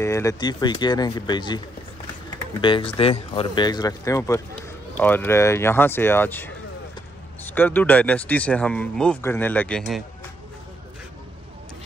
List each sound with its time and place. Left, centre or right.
0.0 s speech: centre
2.6 s speech: left; by 10.0 s centre